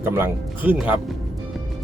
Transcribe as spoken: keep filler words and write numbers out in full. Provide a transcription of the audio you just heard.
กำลังขึ้นครับ